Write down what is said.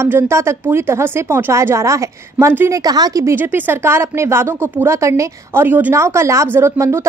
जनता तक पूरी तरह से पहुंचाया जा रहा है। मंत्री ने कहा कि बीजेपी सरकार अपने वादों को पूरा करने और योजनाओं का लाभ जरूरतमंदों तक।